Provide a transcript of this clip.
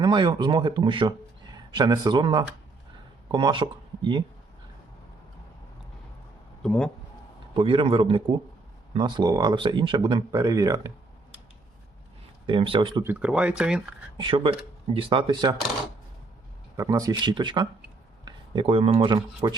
Не маю змоги, тому що ще не сезон на комашок, і тому повіримо виробнику на слово, але все інше будемо перевіряти. Дивимося, ось тут відкривається він, щоб дістатися. Так, у нас є щіточка, якою ми можемо почистити.